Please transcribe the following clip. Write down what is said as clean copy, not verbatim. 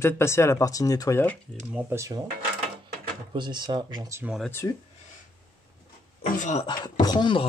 Peut-être passer à la partie nettoyage, qui est moins passionnante. On va poser ça gentiment là-dessus. On va prendre